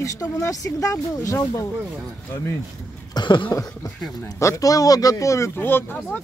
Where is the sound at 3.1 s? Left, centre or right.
Left.